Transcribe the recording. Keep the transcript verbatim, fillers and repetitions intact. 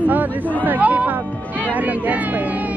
Oh, this is a K-pop random dance play.